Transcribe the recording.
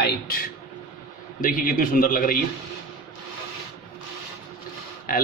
देखिए कितनी सुंदर लग रही है।